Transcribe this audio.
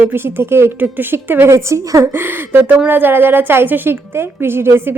পিসি থেকে একটু একটু শিখতে পেরেছি। তো তোমরা যারা যারা চাইছো শিখতে পিসির রেসিপি।